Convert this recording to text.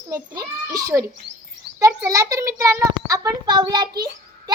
मैत्रीण ईश्वरी. तर चला तर मित्रांनो, आपण पाहूया की.